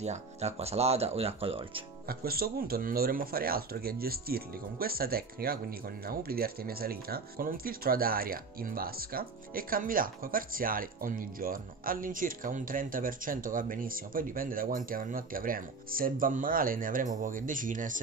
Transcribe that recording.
Sia d'acqua salata o d'acqua dolce. A questo punto non dovremmo fare altro che gestirli con questa tecnica, quindi con i naupli di Artemia salina, con un filtro ad aria in vasca e cambi d'acqua parziali ogni giorno. All'incirca un 30% va benissimo, poi dipende da quanti avannotti avremo. Se va male ne avremo poche decine, se